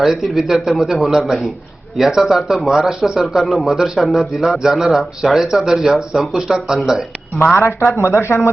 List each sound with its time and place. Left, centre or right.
0.0 s a man's voice: centre
7.5 s speech: left